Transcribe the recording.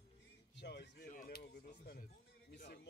Ćao, izvini, ne mogu da ustanem. Mislim,